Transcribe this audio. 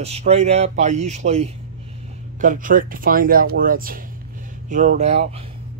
Straight up, I usually got a trick to find out where it's zeroed out.